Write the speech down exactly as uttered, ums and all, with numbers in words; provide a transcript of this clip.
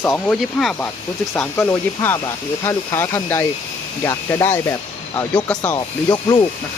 สองโลยี่สิบห้า บาทขุนศึก สาม ก็โลยี่สิบห้า บาท หรือถ้าลูกค้าท่านใดอยากจะได้แบบเอ่อยกกระสอบหรือยกลูกนะ